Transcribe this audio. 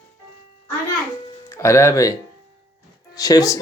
Arel. Arel Bey. Şef.